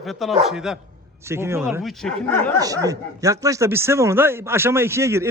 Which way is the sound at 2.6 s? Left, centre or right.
Centre.